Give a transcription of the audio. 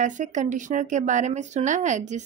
ऐसे कंडीशनर के बारे में सुना है जिस